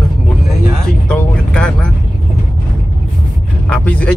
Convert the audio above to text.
មុនជិះតូយត់កើតណាអា PCX។